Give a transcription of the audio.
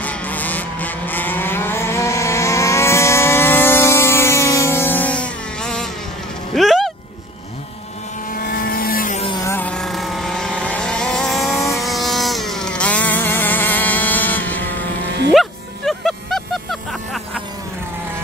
Nossa!